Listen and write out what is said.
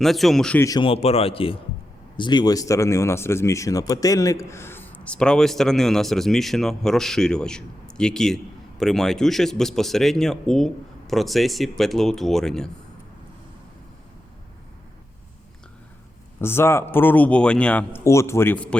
На цьому шиючому апараті з лівої сторони у нас розміщено петельник, з правої сторони у нас розміщено розширювач, які приймають участь безпосередньо у процесі петлеутворення. За прорубування отворів.